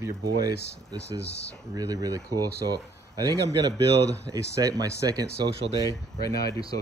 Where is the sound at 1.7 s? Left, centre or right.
Centre.